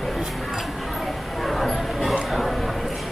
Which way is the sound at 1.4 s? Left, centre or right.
Centre.